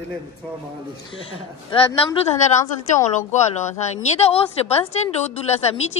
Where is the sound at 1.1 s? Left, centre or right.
Centre.